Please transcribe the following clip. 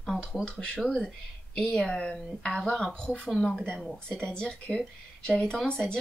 Entre autres choses, et à avoir un profond manque d'amour. C'est-à-dire que j'avais tendance à dire